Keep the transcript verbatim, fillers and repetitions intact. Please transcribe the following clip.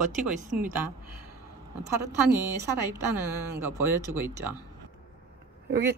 버티고 있습니다. 파르탄이 살아있다는 거 보여주고 있죠. 여기.